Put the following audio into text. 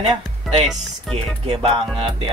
GG banget ya.